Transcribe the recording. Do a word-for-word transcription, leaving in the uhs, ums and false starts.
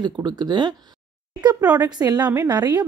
இது கொடுக்குது. Makeup products எல்லாமே நிறைய.